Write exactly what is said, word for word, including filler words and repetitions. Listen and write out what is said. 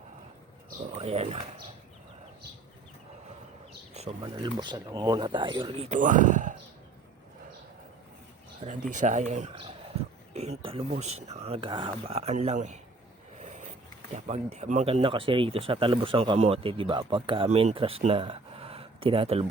Oh, ayan. So manalbos na lang muna tayo rito. Para di sayang yung talbos, nakagahabaan lang eh. Kaya pag maganda kasi rito sa talbos ng kamote, di ba? Pagka mentras na tinatalbos.